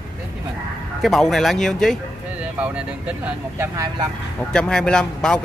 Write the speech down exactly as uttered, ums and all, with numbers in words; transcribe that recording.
Tiếp với mình. Cái bầu này là nhiêu anh Chí? Cái bầu này đường kính là một trăm hai mươi lăm. một trăm hai mươi lăm bao.